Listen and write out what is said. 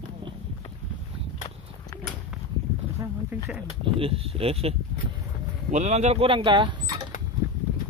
Mancing sik. Yes. Mboten lancar kurang ta?